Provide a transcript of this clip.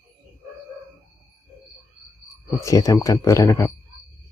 โอเคทำการเปิดแล้วนะครับ